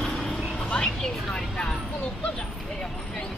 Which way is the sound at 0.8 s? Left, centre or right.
Centre.